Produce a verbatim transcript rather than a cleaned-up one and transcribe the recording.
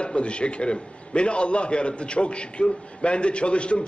Yaratmadı şekerim. Beni Allah yarattı çok şükür. Ben de çalıştım.